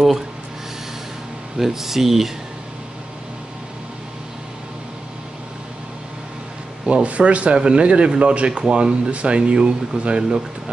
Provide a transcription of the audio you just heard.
Let's see. Well, first I have a negative logic 1. This I knew because I looked